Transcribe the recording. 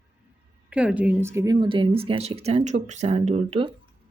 Gördüğünüz gibi modelimiz gerçekten çok güzel durdu.